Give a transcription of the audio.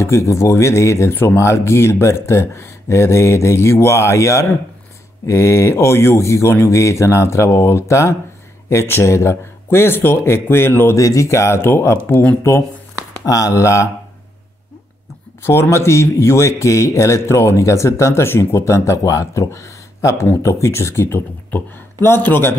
Qui che voi vedete, insomma, Al Gilbert degli Wire, Oyuki Conjugate un'altra volta, eccetera. Questo è quello dedicato appunto alla Formative UK Elettronica 75-84, appunto qui c'è scritto tutto. L'altro capitolo.